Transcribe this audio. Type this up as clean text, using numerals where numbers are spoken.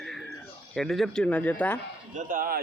ఎటు చెప్తున్నా జత? జత.